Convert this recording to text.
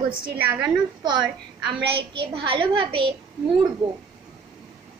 কাগজটি লাগানোর পর আমরা একে ভালোভাবে মুড়ব।